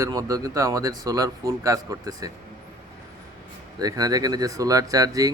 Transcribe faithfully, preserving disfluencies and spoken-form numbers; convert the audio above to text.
মধ্যেও কিন্তু আমাদের সোলার ফুল কাজ করতেছে। তো এখানে দেখেন যে সোলার চার্জিং।